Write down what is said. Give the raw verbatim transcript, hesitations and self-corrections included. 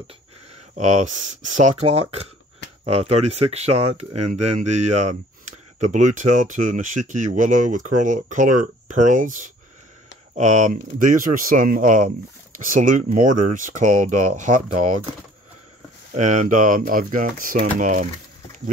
Uh, Socklock, uh, thirty-six shot, and then the um, the Blue Tail to Nishiki Willow with curl, color pearls. Um, these are some um, salute mortars called uh, Hot Dog, and um, I've got some um,